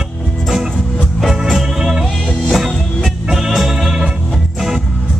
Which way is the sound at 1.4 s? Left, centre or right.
Centre.